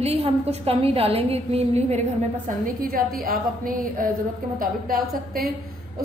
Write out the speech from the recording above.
इमली हम कुछ कम ही डालेंगे, इतनी इमली मेरे घर में पसंद नहीं की जाती, आप अपनी ज़रूरत के मुताबिक डाल सकते हैं।